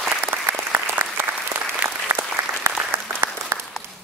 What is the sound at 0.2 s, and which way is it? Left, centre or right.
Applause, right.